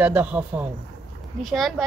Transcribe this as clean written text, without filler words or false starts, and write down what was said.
زیادہ خفا ہوں۔ ذیشان بھائی۔